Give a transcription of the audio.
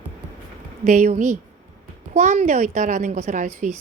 내용이 포함되어 있다라는 것을 알 수.